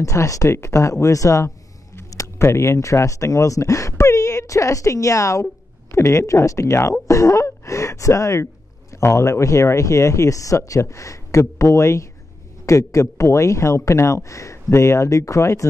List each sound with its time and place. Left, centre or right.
0.0 s speech: left